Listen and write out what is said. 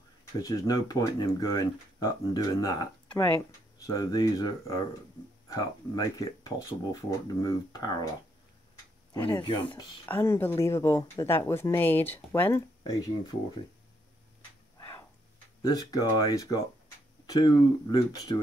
because there's no point in him going up and doing that. Right. So these are help make it possible for it to move parallel when he jumps. Unbelievable that that was made when? 1840. Wow. This guy's got two loops to